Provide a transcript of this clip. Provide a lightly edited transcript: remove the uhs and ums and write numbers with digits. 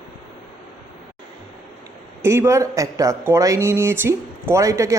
এইবার একটা কড়াই নিয়ে নিয়েছি। কড়াইটাকে